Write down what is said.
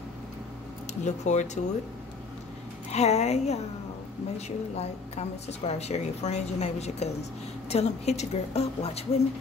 Look forward to it. Hey, y'all. Make sure to like, comment, subscribe, share your friends, your neighbors, your cousins. Tell them, hit your girl up, watch with me.